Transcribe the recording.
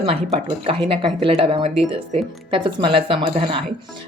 नाही पाठवत, काही ना काही त्याला डब्यामध्ये देत असते, त्याचंच मला समाधान आहे.